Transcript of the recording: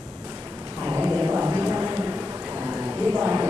ค่ะและเดี๋ยวก่อนที่ท่าน วิทยากร